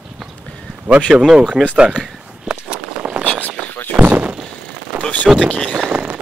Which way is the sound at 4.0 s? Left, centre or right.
Right.